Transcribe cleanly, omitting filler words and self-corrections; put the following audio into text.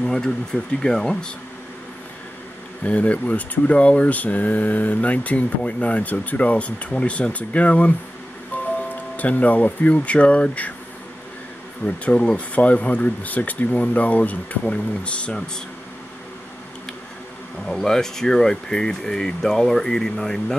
250 gallons, and it was $2.19.9, so $2.20 a gallon, $10 fuel charge, for a total of $561.21. Last year I paid $1.89.90.